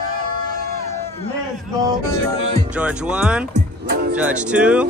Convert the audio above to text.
Let's go. George 1, Judge 2.